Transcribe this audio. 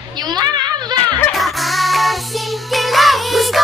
Yung mahaba! Asim kilig.